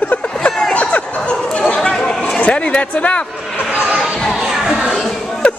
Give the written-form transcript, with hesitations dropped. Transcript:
Teddy, that's enough.